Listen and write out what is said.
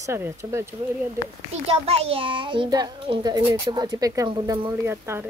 Besar ya, coba coba lihat deh. Dicoba ya. Enggak, ini coba dipegang, Bunda mau lihat, tarik.